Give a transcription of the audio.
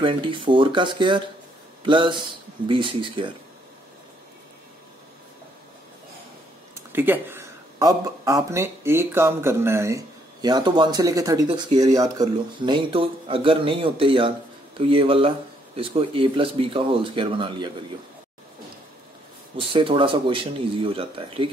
24 का square plus BC square, ठीक है। अब आपने एक काम करना है, या तो 1 से लेकर 30 तक स्क्वायर याद कर लो, नहीं तो अगर नहीं होते याद तो ये वाला इसको a plus B का होल स्क्वायर बना लिया करियो, उससे थोड़ा सा क्वेश्चन इजी हो जाता है, ठीक है।